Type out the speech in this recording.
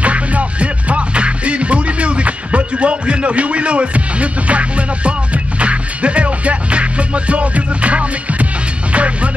Bumping out hip hop, eating booty music, but you won't hear no Huey Lewis. Mr. Trifle and I bombed it. The L got lit 'cause my dog is atomic. 400.